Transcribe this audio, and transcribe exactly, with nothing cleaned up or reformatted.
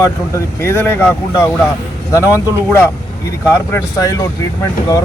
ఉంటుంది. పేదలే కాకుండా కూడా ధనవంతులు కూడా ఇది కార్పొరేట్ స్థాయిలో ట్రీట్మెంట్ గవర్నమెంట్.